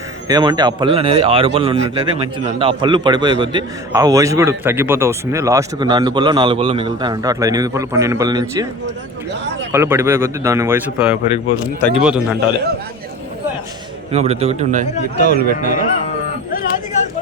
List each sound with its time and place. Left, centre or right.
0.3 s a man's voice: centre
9.3 s speech: right
9.7 s a man's voice: centre
14.1 s speech: right
16.5 s music: left